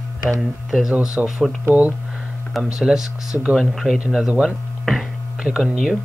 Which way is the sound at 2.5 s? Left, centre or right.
Centre.